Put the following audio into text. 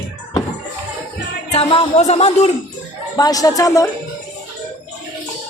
Tamam, o zaman dur. Başlatalım.